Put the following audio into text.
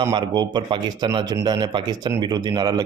માર્ગો ઉપર પાકિસ્તાનના ઝંડા અને પાકિસ્તાન વિરોધી નારા.